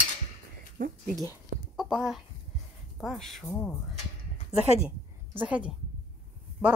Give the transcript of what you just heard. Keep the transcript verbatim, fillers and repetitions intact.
Ну, беги. Опа. Пошел. Заходи, заходи.